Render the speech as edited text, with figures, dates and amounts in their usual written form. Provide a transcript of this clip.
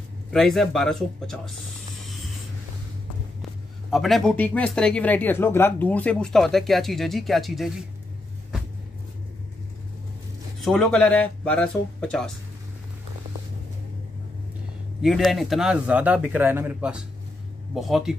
Price है 1250। अपने boutique में इस तरह की वैरायटी रख लो, ग्राहक दूर से पूछता होता है क्या चीज़ है जी, क्या चीज़ है जी। सोलो कलर है, 1250। ये डिजाइन इतना ज़्यादा बिक रहा है ना मेरे पास, बहुत ही।